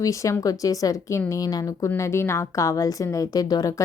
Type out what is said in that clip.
విషయంకి వచ్చేసరికి నేను అనుకున్నది నాకు కావాల్సింది అయితే దొరక.